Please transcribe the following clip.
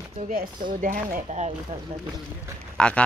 यस्तो देखा न यता उता उतातिर। आकाश।